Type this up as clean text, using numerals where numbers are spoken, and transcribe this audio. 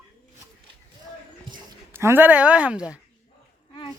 হামজা রে, ওই হামজা।